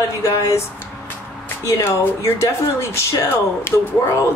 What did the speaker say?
Of you guys, you know, you're definitely chill. The World.